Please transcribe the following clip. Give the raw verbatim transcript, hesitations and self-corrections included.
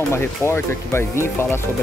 Uma repórter que vai vir falar sobre